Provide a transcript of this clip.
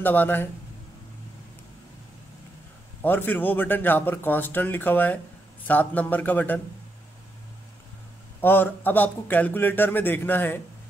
दबाना है और फिर वो बटन जहाँ पर कांस्टेंट लिखा हुआ है, 7 नंबर का बटन। और अब आपको कैलकुलेटर में देखना है।